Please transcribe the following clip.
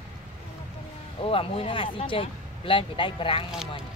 អូអាមួយហ្នឹងអាស៊ីចេកប្លែងពីដៃបារាំងមកមិញ។